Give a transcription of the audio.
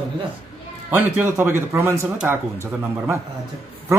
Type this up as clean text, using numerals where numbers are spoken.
होइन, त्यो त तपाईँको त प्रमाणसँग त आएको हुन्छ त नम्बरमा।